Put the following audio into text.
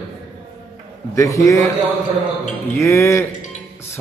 देखिए, ये।